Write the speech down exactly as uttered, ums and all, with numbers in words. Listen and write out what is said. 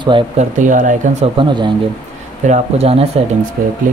Swipe करते ही all icons open हो जाएंगे। फिर आपको जाना है सेटिंग्स पे, क्लिक।